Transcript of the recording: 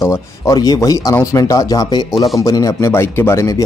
और ये वही अनाउंसमेंट था जहाँ पे ओला कंपनी ने अपने बाइक के बारे में भी।